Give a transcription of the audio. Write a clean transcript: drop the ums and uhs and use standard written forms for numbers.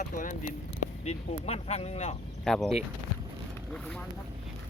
ตัวนั้นดินปลูกมันครั้งหนึ่งแล้ว ครับผม อยู่ประมาณสัก